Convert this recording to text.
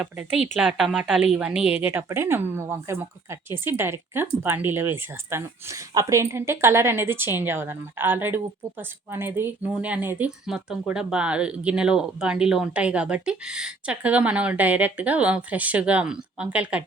అప్పుడైతే ఇట్లా టమాటాలు ఇవన్నీ వేగేటప్పుడే నేను వంకాయ ముక్కలు కట్ చేసి డైరెక్ట్గా బాండీలో వేసేస్తాను. అప్పుడు ఏంటంటే కలర్ అనేది చేంజ్ అవ్వదు అనమాట. ఆల్రెడీ ఉప్పు పసుపు అనేది నూనె అనేది మొత్తం కూడా గిన్నెలో బాండీలో ఉంటాయి కాబట్టి చక్కగా మనం డైరెక్ట్గా ఫ్రెష్గా వంకాయలు కట్.